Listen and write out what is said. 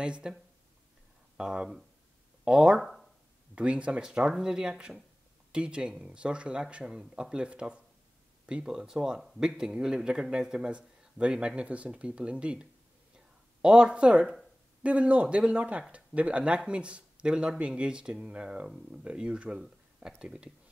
Them, or doing some extraordinary action, teaching, social action, uplift of people and so on. Big thing, you will recognize them as very magnificent people indeed. Or third, they will know, they will not act. An act means they will not be engaged in the usual activity.